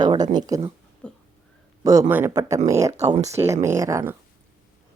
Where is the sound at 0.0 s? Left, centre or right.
Centre.